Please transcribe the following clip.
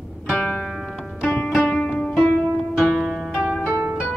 (no speech)